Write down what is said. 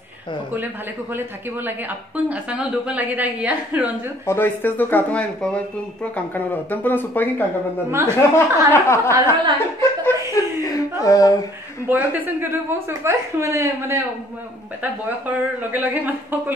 সকলোৱে ভালে কুশলে থাকিব লাগে, appíng asangol dupé lagidak iya, Ronju. Odo stage do katungai Rupa bai pura kangkan odo. Édémpéna supak sin kangkan na. Ma, aro lang. বয়স ésin gídubong supak, মানে এটা বয়সৰ লগে লগে মানে সকলো।